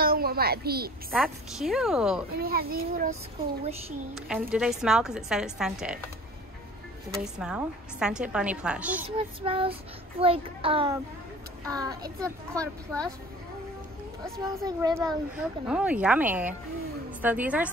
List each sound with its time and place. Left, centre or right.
0.0 s a child's voice: right
1.1 s a woman's voice: centre
2.3 s a child's voice: right
4.1 s a woman's voice: centre
7.3 s a woman's voice: centre
9.1 s child singing: centre
11.7 s a woman's voice: centre
14.2 s child singing: centre
15.0 s a woman's voice: centre